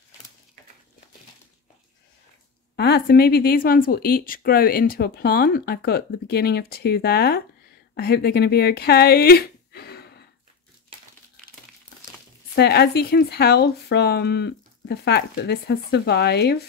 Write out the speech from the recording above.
So maybe these ones will each grow into a plant. I've got the beginning of two there. I hope they're going to be okay. So as you can tell from the fact that this has survived,